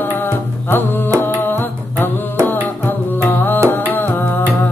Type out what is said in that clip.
Allah, Allah, Allah.